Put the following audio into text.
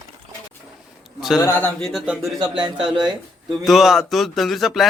तर आज आमच्या इथं तंदुरीचा प्लॅन चालू आहे. तुम्ही तो तंदुरीचा प्लॅन.